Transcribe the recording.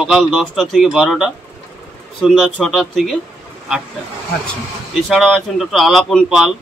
সকাল 10টা থেকে 12টা, সন্ধ্যা 6টা থেকে 8টা। আচ্ছা। এছাড়াও আছেন ডক্টর আলাপন পাল।